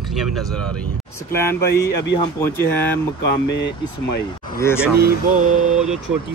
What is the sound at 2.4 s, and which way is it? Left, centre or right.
Speech, centre.